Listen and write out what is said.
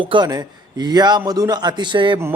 कोकण यामधून अतिशय.